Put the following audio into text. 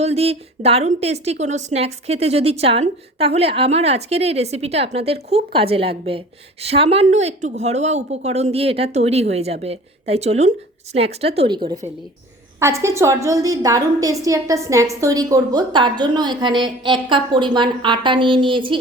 জলদি দারুণ টেস্টি কোনো স্ন্যাক্স খেতে যদি চান, তাহলে আমার আজকের এই রেসিপিটা আপনাদের খুব কাজে লাগবে। সামান্য একটু ঘরোয়া উপকরণ দিয়ে এটা তৈরি হয়ে যাবে। তাই চলুন স্ন্যাক্সটা তৈরি করে ফেলি। আজকে চটজলদি দারুণ টেস্টি একটা স্ন্যাক্স তৈরি করব। তার জন্য এখানে 1 কাপ পরিমাণ আটা নিয়ে নিয়েছি।